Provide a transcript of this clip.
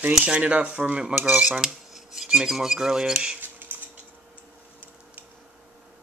Then he shined it up for my girlfriend to make it more girlyish.